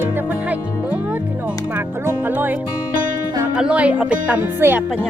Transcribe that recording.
แต่คนไทยกินเบิดพี่น้องหมากอร่อยอร่อยหมากอร่อยเอาไปตำแซ่บปะหยั